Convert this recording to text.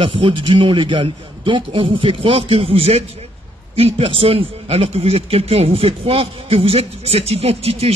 La fraude du nom légal. Donc on vous fait croire que vous êtes une personne alors que vous êtes quelqu'un. On vous fait croire que vous êtes cette identité.